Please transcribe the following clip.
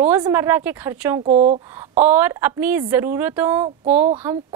रोज़मर्रा के खर्चों को और अपनी ज़रूरतों को हम।